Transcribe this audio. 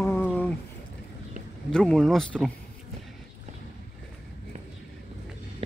Drumul nostru.